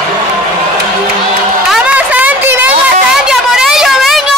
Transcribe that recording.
¡Vamos, Santi! ¡Venga, Santi, a por ello, venga!